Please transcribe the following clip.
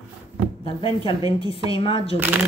Dal 20 al 26 maggio.